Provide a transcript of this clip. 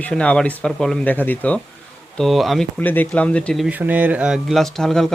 টেলিভিশনে আবার spark problem দেখা দিত। তো আমি খুলে দেখলাম যে টেলিভিশনের গ্লাসটা হালকা হালকা।